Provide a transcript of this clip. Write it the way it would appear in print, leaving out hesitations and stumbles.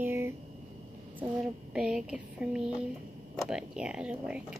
It's a little big for me, but yeah, it'll work.